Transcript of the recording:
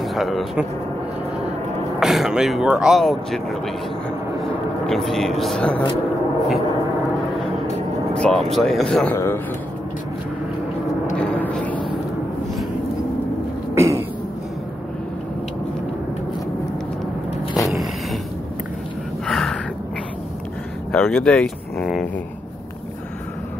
Maybe we're all generally confused. That's all I'm saying. Have a good day.